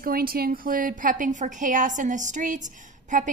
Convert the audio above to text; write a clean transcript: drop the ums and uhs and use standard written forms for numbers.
Going to include prepping for chaos in the streets, prepping.